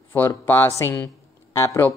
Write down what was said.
for passing appropriate.